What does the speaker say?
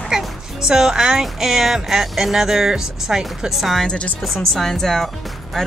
Okay, so I am at another site to put signs. I just put some signs out right